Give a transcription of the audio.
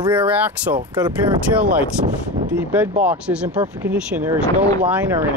Rear axle, got a pair of tail lights. The bed box is in perfect condition. There is no liner in